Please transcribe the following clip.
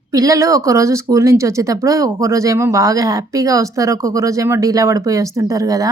పిల్లలు ఒకరోజు స్కూల్ నుంచి వచ్చేటప్పుడు ఒక్కొక్క రోజు ఏమో బాగా హ్యాపీగా వస్తారు, ఒక్కొక్క రోజు ఏమో డీలా పడిపోయి వస్తుంటారు కదా.